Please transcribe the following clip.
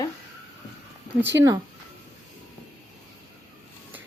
তুমি চিনো?